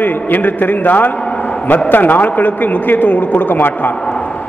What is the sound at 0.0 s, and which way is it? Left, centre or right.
A man's voice, left.